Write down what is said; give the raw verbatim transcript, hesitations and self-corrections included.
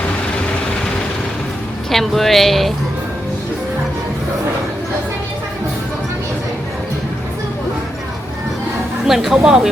Crème brûlée เหมือนเขาบอกอยู่。